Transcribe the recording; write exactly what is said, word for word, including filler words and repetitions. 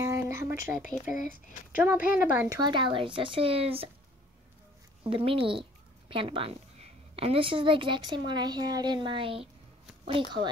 And how much did I pay for this? Jumbo Panda Bun, twelve dollars. This is the mini panda bun. And this is the exact same one I had in my, what do you call it?